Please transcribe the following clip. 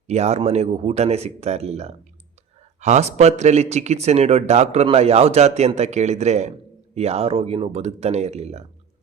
ಯಾರ ಮನೆಗೂ ಊಟನೇ ಸಿಗ್ತಾ ಇರಲಿಲ್ಲ. ಆಸ್ಪತ್ರೆಯಲ್ಲಿ ಚಿಕಿತ್ಸೆ ನೀಡೋ ಡಾಕ್ಟ್ರನ್ನ ಯಾವ ಜಾತಿ ಅಂತ ಕೇಳಿದರೆ ಯಾವ ರೋಗಿನೂ ಬದುಕ್ತಾನೇ ಇರಲಿಲ್ಲ.